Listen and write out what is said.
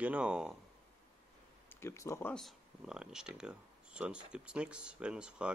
Genau. Gibt's noch was? Nein, ich denke, sonst gibt's nichts. Wenn es Fragen